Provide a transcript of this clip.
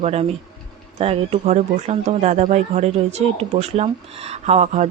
এবার আমি। তাই আগে একটু ঘরে বসলাম, তোমার দাদাভাই ঘরে রয়েছে, একটু বসলাম হাওয়া খাওয়ার।